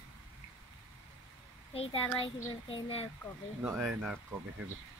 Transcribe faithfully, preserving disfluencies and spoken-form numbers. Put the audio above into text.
Ei täällä ei melkein näy kovin. No ei näy kovin hyvin.